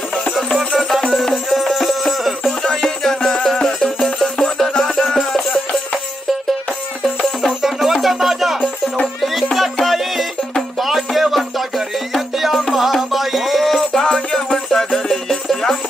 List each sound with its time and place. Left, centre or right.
0.6 s music: centre
2.6 s music: centre
7.6 s music: centre
13.9 s music: centre
14.5 s music: centre